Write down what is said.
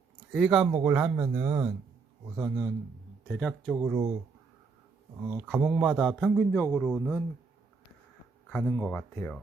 1과목을 하면은 우선은 대략적으로 과목마다 평균적으로는 가는 것 같아요.